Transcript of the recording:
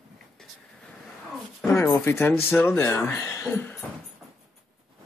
All right, Wolfie, time to settle down.